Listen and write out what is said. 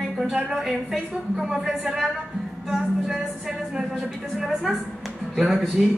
Encontrarlo en Facebook como Efrén Serrano. Todas tus redes sociales, ¿nos las repites una vez más? Claro que sí.